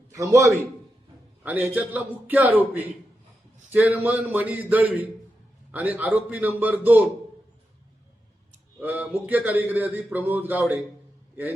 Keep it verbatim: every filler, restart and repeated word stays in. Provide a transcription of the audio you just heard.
थांबवावी आणि ह्याच्यातला मुख्य आरोपी चेअरमन मनीष दळवी आणि आरोपी नंबर दोन अ, मुख्य कार्यकारी अधिकारी प्रमोद गावडे.